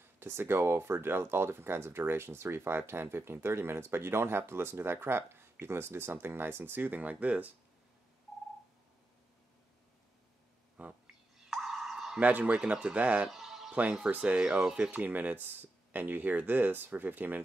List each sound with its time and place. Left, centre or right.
0.0 s speech: right
11.1 s bird: centre
12.2 s speech: right
13.3 s music: centre
14.1 s speech: centre
14.9 s speech: right